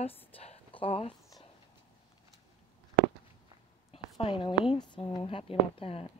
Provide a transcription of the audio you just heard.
Cloth. Finally, so happy about that.